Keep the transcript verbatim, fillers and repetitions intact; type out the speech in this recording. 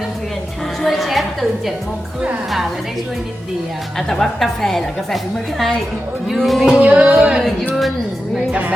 เพื่อนๆค่ะ ช่วยเชฟตื่นเจ็ดโมงครึ่งค่ะ และได้ช่วยนิดเดียว อ่ะแต่ว่ากาแฟเหรอกาแฟฝีมือใคร ยุ่น ยุ่นกาแฟ